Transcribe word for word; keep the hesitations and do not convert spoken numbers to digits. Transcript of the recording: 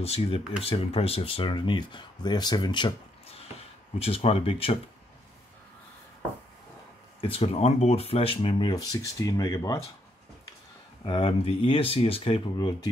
You'll see the F seven processor underneath, or the F seven chip, which is quite a big chip. It's got an onboard flash memory of sixteen megabyte. Um, the E S C is capable of